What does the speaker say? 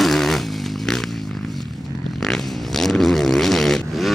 (no speech)